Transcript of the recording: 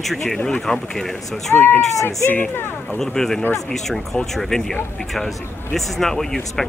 Intricate and really complicated. So it's really interesting to see a little bit of the northeastern culture of India, because this is not what you expect.